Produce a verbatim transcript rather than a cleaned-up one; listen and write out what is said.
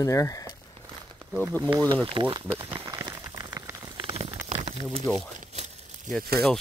In there, a little bit more than a quart, but here we go. You got trails.